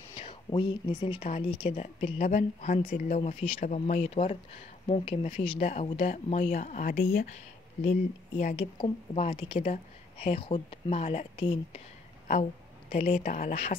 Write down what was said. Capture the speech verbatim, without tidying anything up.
ونزلت عليه كده باللبن. وهنزل لو مفيش لبن مية ورد، ممكن مفيش ده أو ده مية عادية للي يعجبكم. وبعد كده هاخد معلقتين أو تلاتة على حسب.